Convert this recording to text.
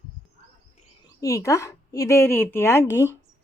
ಈಗ ಇದೇ ರೀತಿಯಾಗಿ.